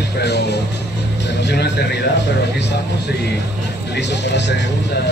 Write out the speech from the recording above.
Pero se nos dio una eternidad, pero aquí estamos y listos para la segunda.